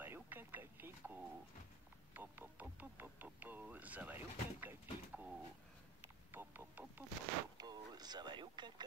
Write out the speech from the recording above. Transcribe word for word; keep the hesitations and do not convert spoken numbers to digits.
Заварю-ка кофейку. Пу-пу-пу-пу-пу-пу-пу, заварю-ка кофейку. Пу-пу-пу-пу-пу-пу-пу, заварю-ка.